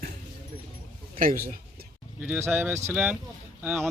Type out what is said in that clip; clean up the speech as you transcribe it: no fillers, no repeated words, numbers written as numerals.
Thank you sir. BDO সাহেব এসেছিলেন।